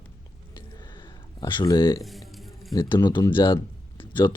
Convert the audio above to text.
আসলে নিত্য নতুন জাত যত।